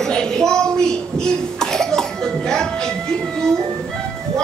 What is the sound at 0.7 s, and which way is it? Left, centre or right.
Cough, centre.